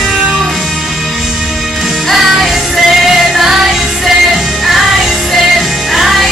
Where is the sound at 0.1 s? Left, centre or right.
Right.